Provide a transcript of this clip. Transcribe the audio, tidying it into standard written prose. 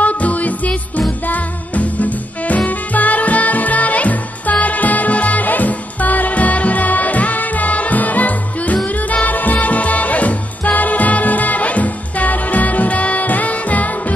Todos estudar.